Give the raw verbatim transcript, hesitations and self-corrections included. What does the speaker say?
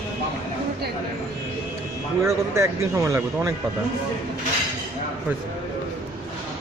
পুরোটা করতে তো একদিন সময় লাগবে তো, অনেক পাতা হয়েছে।